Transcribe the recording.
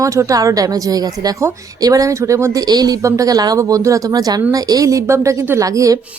আমার ঠোঁটটা আরও ড্যামেজ হয়ে গেছে। দেখো এবার আমি ঠোঁটের মধ্যে এই লিপ বামটাকে লাগাবো। বন্ধুরা তোমরা জানো না, এই লিপ বামটা কিন্তু লাগিয়ে